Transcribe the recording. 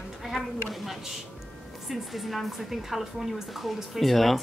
I haven't worn it much since Disneyland because I think California was the coldest place we went.